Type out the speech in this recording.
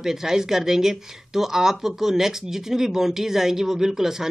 पे ऑथराइज कर देंगे तो आपको नेक्स्ट जितनी भी बाउंटीज़ आएंगी वो बिल्कुल आसानी।